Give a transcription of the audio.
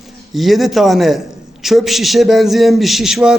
7 tane çöp şişe benzeyen bir şiş var.